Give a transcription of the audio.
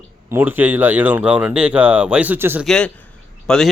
3 కేజీల 700 గ్రాములు అండి. ఇక వయసు వచ్చేసరికి 15.